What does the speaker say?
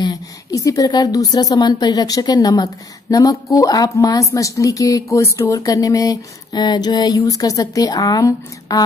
हैं। इसी प्रकार दूसरा सामान परिरक्षक है नमक। नमक को आप मांस मछली के को स्टोर करने में जो है यूज कर सकते हैं। आम।